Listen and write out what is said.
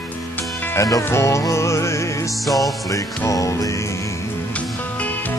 And a voice softly calling.